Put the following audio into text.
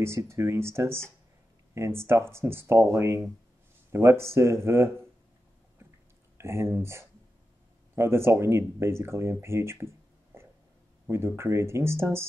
EC2 instance and start installing the web server, and well, that's all we need basically in PHP. We do create instance.